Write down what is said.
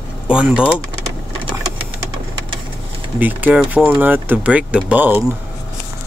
One bulb. Be careful not to break the bulb.